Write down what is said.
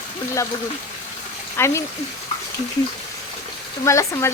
मुलीला बघून. I mean, तुम्हाला समज.